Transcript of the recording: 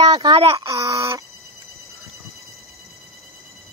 ခါတဲ့။